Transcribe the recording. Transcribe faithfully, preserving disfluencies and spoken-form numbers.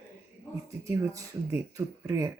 І тоді от сюди, тут при.